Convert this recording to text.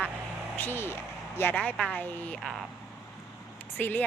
พี่อย่าได้ไป ซีเรียส